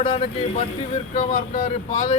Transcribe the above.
భట్టి విక్రమార్క గారి పాద.